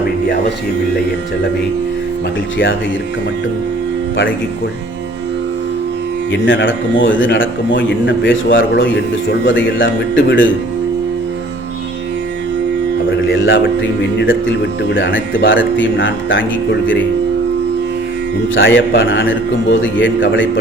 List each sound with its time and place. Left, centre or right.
6.3 s a man's voice: left
13.1 s speech: left
14.8 s a man's voice: left
18.5 s a man's voice: left